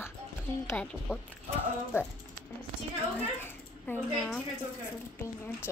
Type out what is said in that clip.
Playing bed with Uh-oh. But Is teammate okay? My mom is sleeping and.